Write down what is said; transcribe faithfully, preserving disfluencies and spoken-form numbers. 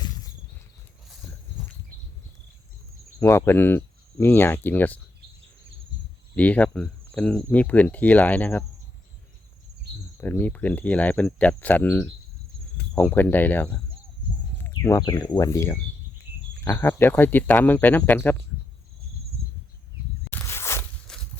งัวเพิ่นมีหญ้ากินก็ ดีครับเพิ่นมีพื้นที่หลายนะครับ เพิ่นมีพื้นที่หลายเพิ่นจัดสรร ของเพิ่นได้แล้วครับ งัวเพิ่นก็อ้วนดีครับ อ่ะครับเดี๋ยวค่อยติดตามเมืองไปน้ำกันครับ